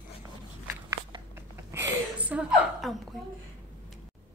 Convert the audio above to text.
So I'm going.